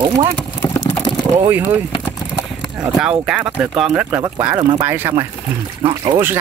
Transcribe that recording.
Uổng quá. Ôi ôi. Câu cá bắt được con rất là vất vả rồi mà bay xong rồi. Ủa.